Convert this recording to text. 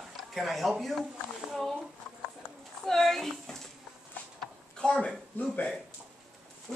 Can I help you? No. Sorry. Carmen, Lupe.